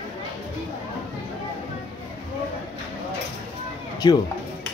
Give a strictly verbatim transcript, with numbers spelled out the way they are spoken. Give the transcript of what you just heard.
के हो?